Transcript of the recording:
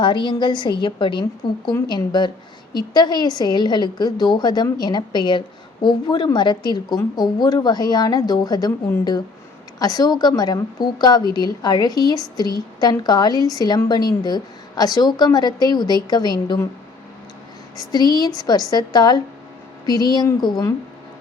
காரியங்கள் செய்யப்படின் பூக்கும் என்பர். இத்தகைய செயல்களுக்கு தோகதம் எனப் பெயர். ஒவ்வொரு மரத்திற்கும் ஒவ்வொரு வகையான தோகதம் உண்டு. அசோக மரம் பூக்காவிடில் அழகிய ஸ்திரீ தன் காலில் சிலம்பணிந்து அசோக மரத்தை உதைக்க வேண்டும். ஸ்திரீயின் ஸ்பர்சத்தால் பிரியங்குவும்.